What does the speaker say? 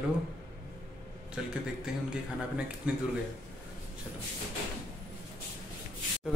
चलो चल के देखते हैं उनके खाना पीना कितनी दूर गया। चलो। तो।